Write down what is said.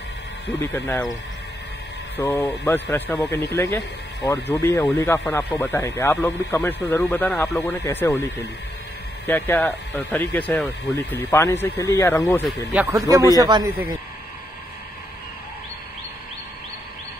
जो भी करना है वो। तो बस फ्रेश अप होके निकलेंगे और जो भी है होली का फन आपको बताएंगे। आप लोग भी कमेंट्स में ज़रूर बताना आप लोगों ने कैसे होली खेली, क्या क्या तरीके से होली खेली, पानी से खेली या रंगों से खेली, या खुद के मुंह से पानी से खेली।